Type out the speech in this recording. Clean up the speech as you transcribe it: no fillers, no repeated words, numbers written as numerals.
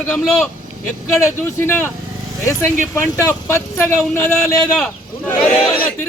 ఎక్కడ చూసినా ఏసంగి పంట పచ్చగా ఉన్నదా లేదా?